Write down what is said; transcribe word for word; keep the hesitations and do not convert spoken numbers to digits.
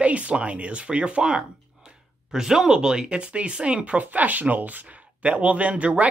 baseline is for your farm. Presumably, it's these same professionals that will then direct